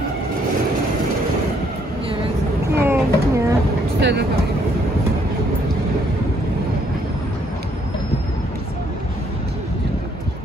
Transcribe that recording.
Nie, Pięknie. 4 lata.